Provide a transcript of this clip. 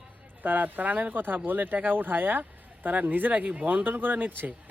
তারা ত্রাণের কথা বলে টাকা উঠায়া তারা নিজেরা কি বন্টন করে নিচ্ছে।